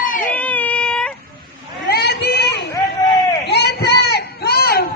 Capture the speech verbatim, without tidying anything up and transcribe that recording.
Here! Ready! Get set! Go!